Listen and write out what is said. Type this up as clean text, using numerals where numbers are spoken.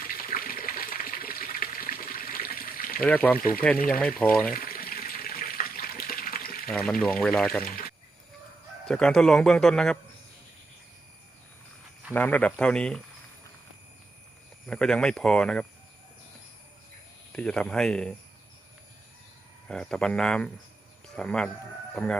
ระยะความสูงแค่นี้ยังไม่พอนะ มันหน่วงเวลากัน จากการทดลองเบื้องต้นนะครับ น้ำระดับเท่านี้ มันก็ยังไม่พอนะครับ ที่จะทำให้ ตะบันน้ำสามารถทำงาน